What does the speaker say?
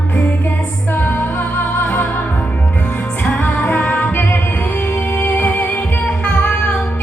피겠어. 사랑의 이 길.